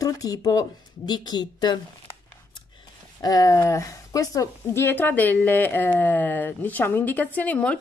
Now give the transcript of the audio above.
Tipo di kit. Questo dietro ha delle diciamo indicazioni molto.